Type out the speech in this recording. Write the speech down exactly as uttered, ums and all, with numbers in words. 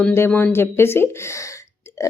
ఉందేమో అని చెప్పేసి.